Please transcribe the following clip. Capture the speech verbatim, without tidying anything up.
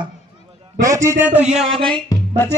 दो चीजें तो ये हो गई बच्चे।